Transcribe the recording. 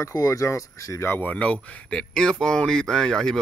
Cord Jones. See if y'all want to know that info on anything, y'all hit me.